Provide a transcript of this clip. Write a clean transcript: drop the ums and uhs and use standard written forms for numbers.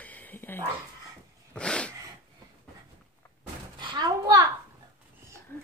Power.